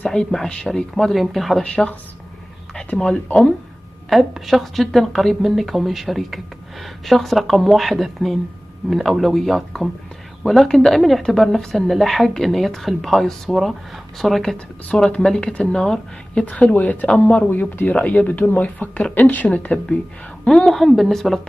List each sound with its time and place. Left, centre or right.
0.0 s a woman's voice: centre
1.6 s speech: centre
4.1 s a woman's voice: centre
14.9 s speech: centre
16.4 s speech: left
20.4 s a woman's voice: centre